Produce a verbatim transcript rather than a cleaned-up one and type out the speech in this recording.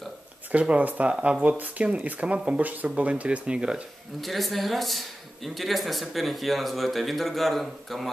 Скажи, пожалуйста, а вот с кем из команд вам больше всего было интереснее играть? Интересно играть. Интересные соперники я называю это Винтергарден, команда.